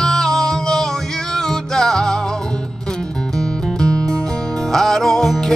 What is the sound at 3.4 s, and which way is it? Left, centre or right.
Music, centre.